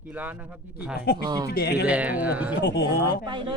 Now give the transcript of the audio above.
กี่ล้านนะครับที่ ใคร อ๋อ พี่แดง พี่แดงอ่ะ โอ้โห ไปเลย